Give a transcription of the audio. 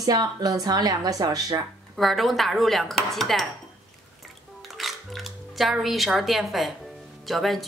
箱冷藏2个小时。碗中打入2颗鸡蛋，加入1勺淀粉，搅拌均。